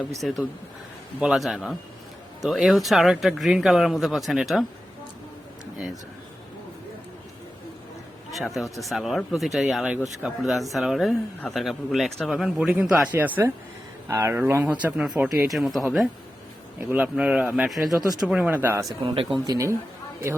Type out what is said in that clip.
বিস্তারিত বলা যায় না। তো এ হচ্ছে আরো একটা গ্রিন কালারের মধ্যে পাচ্ছেন এটা, এই যে সাথে হচ্ছে সালোয়ার, প্রতিটাই আড়াই গজ কাপড় দেওয়া আছে সালোয়ারে, হাতার কাপড়গুলো এক্সট্রা পাবেন। বডি কিন্তু 80 আছে, আর লং হচ্ছে আপনার 48-এর মতো হবে। এগুলো আপনার ম্যাটেরিয়াল যথেষ্ট পরিমাণে দেওয়া আছে, কোনোটাই কমতি নেই। এ।